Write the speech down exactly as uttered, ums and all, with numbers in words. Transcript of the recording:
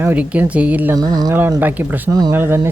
ഒരിക്കലും ചെയ്യില്ലെന്ന്, നിങ്ങളുണ്ടാക്കിയ പ്രശ്നം നിങ്ങൾ തന്നെ.